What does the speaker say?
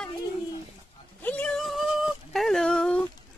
Hello. Hello.